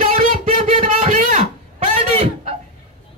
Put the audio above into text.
ចូលរួមទាមទារទាំងអស់គ្នាពេលនេះ។